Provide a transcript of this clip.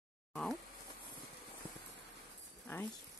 Ай.